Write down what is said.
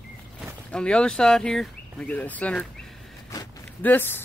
On the other side here, let me get that centered. This